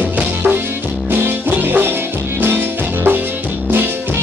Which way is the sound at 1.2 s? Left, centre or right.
Right.